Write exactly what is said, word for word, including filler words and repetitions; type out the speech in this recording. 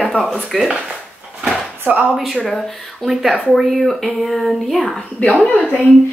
I thought was good. So I'll be sure to link that for you. And yeah, the only other thing